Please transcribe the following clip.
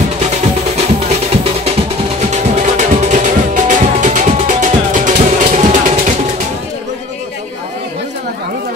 (no speech)